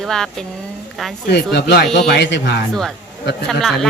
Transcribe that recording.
ว่าเป็นการสิ้นสุด ซื้อเกือบ 100 กว่าใบ 15 สวดชำระ